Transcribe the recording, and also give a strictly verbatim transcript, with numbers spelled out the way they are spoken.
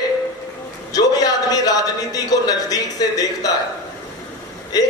जो भी आदमी राजनीति को नजदीक से देखता है, एक।